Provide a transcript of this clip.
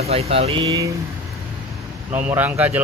Saitali, nomor angka jelas.